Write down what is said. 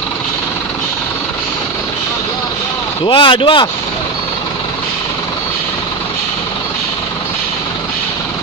Dua, dua.